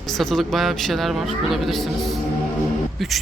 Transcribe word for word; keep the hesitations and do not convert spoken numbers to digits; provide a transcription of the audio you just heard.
Satılık bayağı bir şeyler var. Bulabilirsiniz. üç.